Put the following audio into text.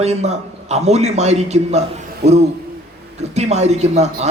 പറയുന്ന അമൂല്യമായിരിക്കുന്ന ഒരു കൃത്യമായിരിക്കുന്ന.